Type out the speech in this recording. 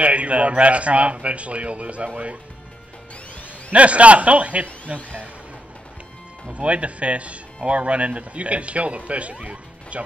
the restaurant. Eventually you'll lose that weight. No, stop! Don't hit... Okay. Avoid the fish, or run into the fish. You can kill the fish if you jump.